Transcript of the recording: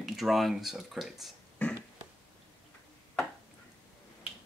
Drawings of crates.